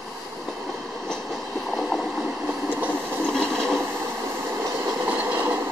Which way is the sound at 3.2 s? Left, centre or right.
Centre.